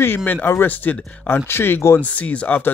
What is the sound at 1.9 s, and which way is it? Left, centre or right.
Speech, centre.